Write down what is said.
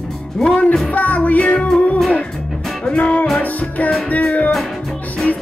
Wonder if I were you, I know what she can do. She's